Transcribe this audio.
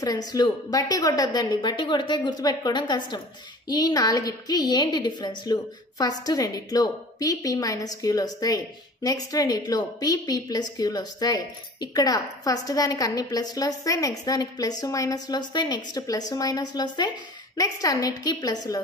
డిఫరెన్స్లు బట్టి కొట్టద్దండి, బట్టి కొడితే గుర్తుపెట్టుకోవడం కష్టం. ఈ నాలుగిటికి ఏంటి డిఫరెన్స్లు? ఫస్ట్ రెండిట్లో P P minus క్యూలు వస్తాయి, నెక్స్ట్ రెండిట్లో P P plus క్యూలు వస్తాయి. ఇక్కడ ఫస్ట్ దానికి అన్ని ప్లస్లు వస్తాయి, నెక్స్ట్ దానికి ప్లస్ మైనస్లు వస్తాయి, నెక్స్ట్ ప్లస్ మైనస్లు వస్తాయి, నెక్స్ట్ అన్నిటికీ ప్లస్లు.